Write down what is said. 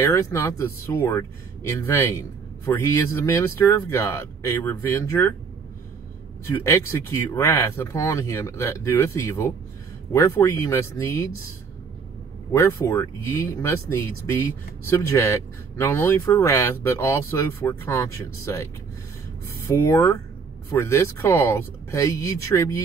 Beareth not the sword in vain, for he is the minister of God, a revenger to execute wrath upon him that doeth evil. Wherefore ye must needs be subject, not only for wrath, but also for conscience sake. For this cause pay ye tribute.